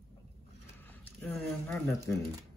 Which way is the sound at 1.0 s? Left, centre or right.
Centre.